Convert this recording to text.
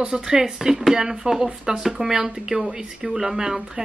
Och så tre stycken, för ofta så kommer jag inte gå i skolan mer än 3